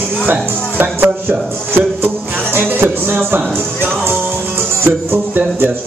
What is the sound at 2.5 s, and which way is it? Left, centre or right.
Music, right.